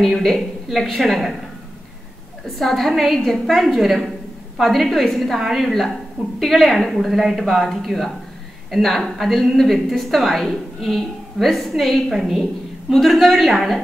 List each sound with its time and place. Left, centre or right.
0.0 s a woman's voice: centre
2.4 s a woman's voice: centre